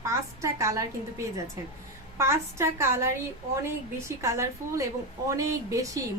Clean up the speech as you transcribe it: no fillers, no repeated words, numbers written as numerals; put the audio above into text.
পাঁচটা কালার কিন্তু পেয়ে যাচ্ছেন। পাঁচটা কালারই অনেক বেশি কালারফুল এবং অনেক বেশি।